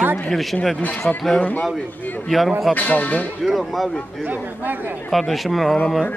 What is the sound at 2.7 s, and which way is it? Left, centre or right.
Speech, left.